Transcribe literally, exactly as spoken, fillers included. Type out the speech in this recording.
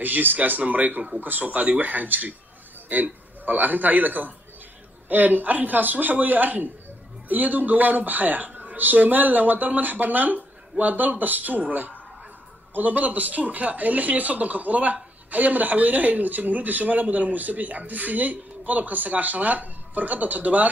Heshiiskaasna Maraykanku uu ka soo qaaday waxaan jirin. Bal arrintaa iyada ka hor. Arrinkaas waxa weeye arrin iyadun gawaan u baxay ah. Somaliland waa dal madax bannaan, waa dal dastuur leh. Qodobada dastuurka ee lix iyo soddonka qodoba ayaa madaxweynaha Jamhuuriyadda Somaliland, Mudane Muuse Biixi Cabdi, siiyey qodobka sagaashanaad farqada toddobaad.